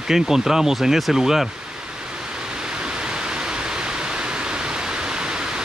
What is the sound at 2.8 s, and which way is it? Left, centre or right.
Pink noise, right.